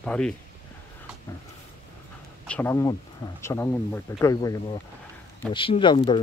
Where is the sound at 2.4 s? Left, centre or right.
Centre.